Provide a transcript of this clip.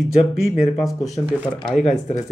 जब भी मेरे पास क्वेश्चन पेपर आएगा इस तरह से।